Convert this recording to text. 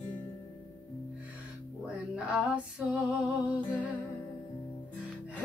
When I saw the